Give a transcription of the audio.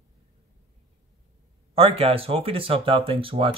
Alright guys, so hopefully this helped out. Thanks for watching.